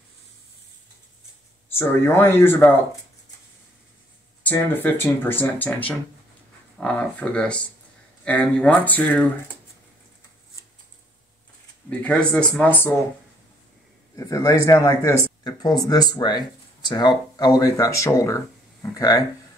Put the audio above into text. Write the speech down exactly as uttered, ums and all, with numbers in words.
So you only use about ten to fifteen percent tension uh, for this. And you want to, because this muscle, if it lays down like this, it pulls this way to help elevate that shoulder, okay?